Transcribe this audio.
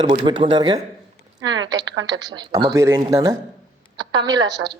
బొట్టు పెట్టుకుంటారుగా? పెట్టుకుంటారు సార్. అమ్మ పేరు ఏంటి నాన్న? Pamela sir.